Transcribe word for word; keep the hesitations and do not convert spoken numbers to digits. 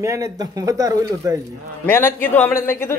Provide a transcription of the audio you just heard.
મહેનત તો વધારે ઓલું થાય છે. મેં નથી કીધું, હમણાં જ મેં કીધું.